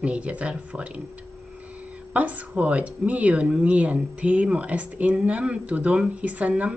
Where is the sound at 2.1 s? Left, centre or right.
Centre.